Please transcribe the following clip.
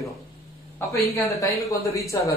அப்ப இங்க அந்த டைமுக்கு வந்து ரீச் ஆகாது.